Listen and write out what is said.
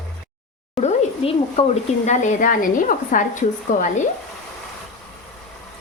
ఇప్పుడు ఇది ముక్క ఉడికిందా లేదా అని ఒకసారి చూసుకోవాలి.